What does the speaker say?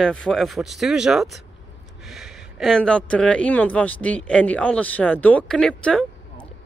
Voor het stuur zat. En dat er iemand was die alles doorknipte.